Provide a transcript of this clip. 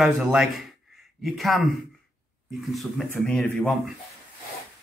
Trouser leg. You can submit from here if you want.